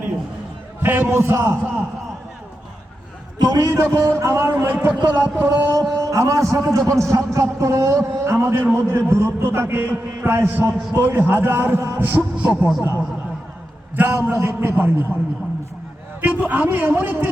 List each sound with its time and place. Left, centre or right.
0.8 s a man's voice: right
3.3 s a man's voice: right
3.7 s a man's voice: right
12.4 s speech: centre
13.9 s a sound: right
14.3 s a man's voice: right
16.2 s a man's voice: right